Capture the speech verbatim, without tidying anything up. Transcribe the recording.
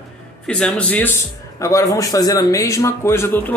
Fizemos isso, agora vamos fazer a mesma coisa do outro